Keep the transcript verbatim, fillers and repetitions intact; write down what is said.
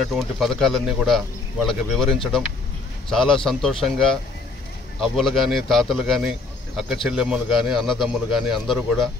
అటువంటి పథకాలన్నీ కూడా వాళ్ళకి వివరించడం చాలా సంతోషంగా అవ్వలు కానీ, తాతలు కానీ, అక్క చెల్లెమ్మలు కానీ, అన్నదమ్ములు కానీ అందరూ కూడా.